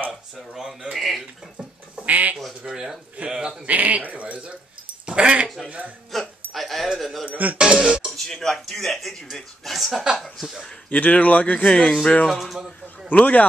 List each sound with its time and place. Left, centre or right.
0.1 s a sound: centre
2.0 s duck: right
2.6 s speech: centre
3.6 s speech: right
5.7 s speech: right
6.1 s music: centre
7.0 s a sound: centre
7.2 s music: right
7.5 s music: centre
8.2 s speech: centre
10.9 s speech: left
11.6 s speech: centre
12.3 s a man's voice: centre
13.1 s speech: left